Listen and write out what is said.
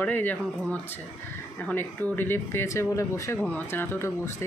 এই যে এখন ঘুমোচ্ছে, এখন একটু রিলিফ পেয়েছে বলে বসে ঘুমোচ্ছে, না তো বসতেই।